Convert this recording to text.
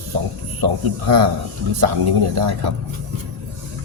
2.5 หรือ 3 นิ้วเนี่ยได้ครับ